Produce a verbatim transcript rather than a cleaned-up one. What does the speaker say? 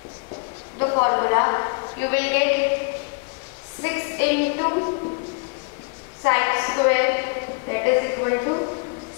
The formula, you will get six into sine square, that is equal to.